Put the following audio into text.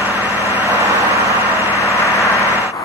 (no speech)